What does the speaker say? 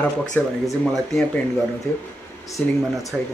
पक्ष भनेको चाहिँ मलाई त्यहाँ पेन्ट गर्नु थियो, सिलिङमा नछोइकन।